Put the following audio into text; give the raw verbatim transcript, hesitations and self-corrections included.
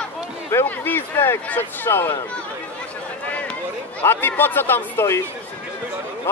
Był gwizdek przed strzałem. Mati, po co tam stoisz? No.